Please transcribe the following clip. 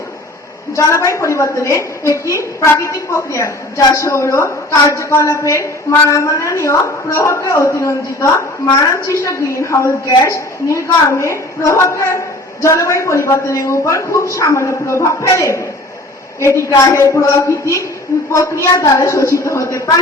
জলবায়ু পরিবর্তনের একটি প্রাকৃতিক প্রক্রিয়া, যা সৌর কার্যকলাপের মাননীয় প্রভাবকে অতিরঞ্জিত মানবসৃষ্ট green house gas নির্গমনের প্রভাবকে জলবায়ু পরিবর্তনের উপর খুব সামান্য প্রভাব ফেলে। এটি গ্রহের প্রাকৃতিক প্রক্রিয়া দ্বারা শোষিত হতে পারে।